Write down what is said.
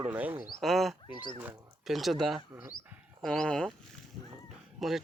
పెంచొద్దా? మరి.